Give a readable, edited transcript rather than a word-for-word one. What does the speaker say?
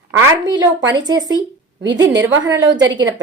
ఆర్మీలో పనిచేసి విధి నిర్వహణలో జరిగిన.